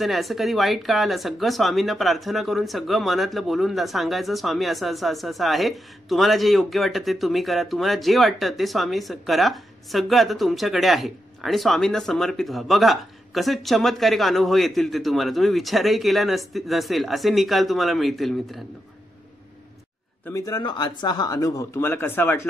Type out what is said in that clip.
नाही. असं कधी वाईट काळ आला, सगळं स्वामींना प्रार्थना करून सगळं मनातलं बोलून सांगायचं, स्वामी असं असं असं असं आहे, तुम्हाला जे योग्य वाटतं ते तुम्ही करा, तुम्हाला जे वाटतं ते स्वामी करा, सगळं आता तुमच्याकडे आहे आणि स्वामींना समर्पित व्हा. बघा कसे चमत्कारिक अनुभव येतील ते तुम्हाला, तुम्ही विचारही केला नसेल असे निकाल तुम्हाला मिळतील मित्रांनो. तर मित्रांनो, आजचा हा अनुभव तुम्हाला कसा वाटला?